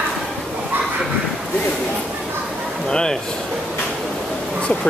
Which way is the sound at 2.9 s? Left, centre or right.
Centre.